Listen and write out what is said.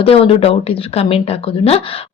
ಯಾವುದೇ ಒಂದು ಡೌಟ್ ಇದ್ರೂ ಕಮೆಂಟ್ ಹಾಕೋದನ್ನ.